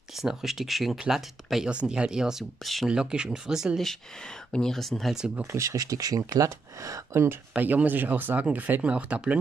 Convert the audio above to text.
Die sind auch richtig schön glatt. Bei ihr sind die halt eher so ein bisschen lockig und frisselig. Und ihre sind halt so wirklich richtig schön glatt. Und bei ihr muss ich auch sagen, gefällt mir auch der Blonde.